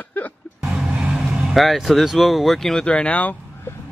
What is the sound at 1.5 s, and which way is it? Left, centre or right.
Speech, centre.